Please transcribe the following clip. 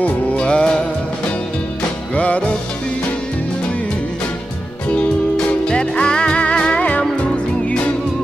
I got a feeling that I am losing you.